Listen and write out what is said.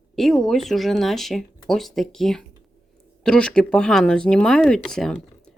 І ось уже наші ось такі. Трошки погано знімаються.